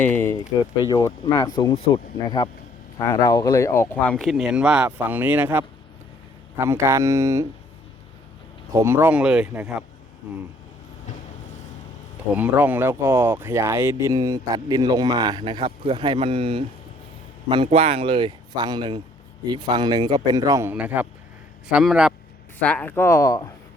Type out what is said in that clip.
เกิดประโยชน์มากสูงสุดนะครับ ทางเราก็เลยออกความคิดเห็นว่าฝั่งนี้นะครับ ทำการ ถมร่องเลยนะครับ ถมร่องแล้วก็ขยายดินตัดดินลงมานะครับ เพื่อให้มันกว้างเลยฝั่งหนึ่งอีกฝั่งหนึ่งก็เป็นร่องนะครับ สำหรับสระก็